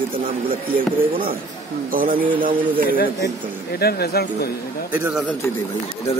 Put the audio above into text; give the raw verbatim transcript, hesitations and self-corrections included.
নামগুলো ক্লিয়ার করে দেবো না, তখন আমি ওই নাম অনুযায়ী এটার রেজাল্ট কই? এটার রেজাল্ট এটাই ভাই, এটা।